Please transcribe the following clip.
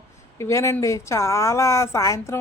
ఇవేనండి. చాలా సాయంత్రం.